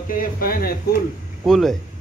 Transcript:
ये फैन है, cool. Cool है।